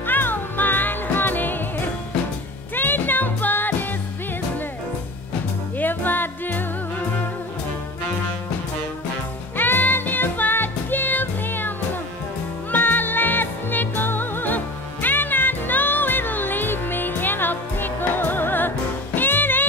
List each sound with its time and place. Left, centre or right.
0.0 s music: left
5.8 s music: left
9.6 s music: left